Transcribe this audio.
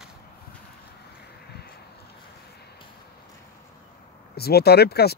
Złota rybka z